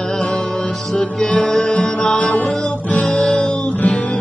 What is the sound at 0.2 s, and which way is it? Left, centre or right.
Music, centre.